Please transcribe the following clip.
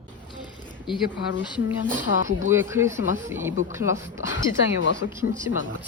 이게 바로 10년차 부부의 크리스마스 이브 클래스다. 시장에 와서 김치 만들.